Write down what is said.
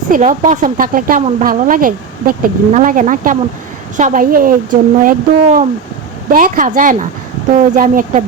ছিল, পশম থাকলে কেমন ভালো লাগে দেখতে, ঘৃণা লাগে না কেমন, সবাই এই জন্য একদম দেখা যায় না। তো যে আমি একটা।